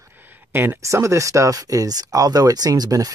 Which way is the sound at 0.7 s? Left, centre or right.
Right.